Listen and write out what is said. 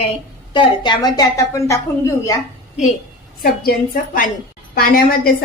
तर त्यामध्ये आता आपण टाकून घेऊया हे सब्ज्यांचं पाणी. पाण्यामध्ये.